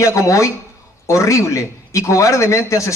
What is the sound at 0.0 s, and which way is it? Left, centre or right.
A man's voice, left.